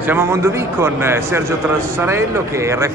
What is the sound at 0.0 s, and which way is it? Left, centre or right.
A man's voice, centre.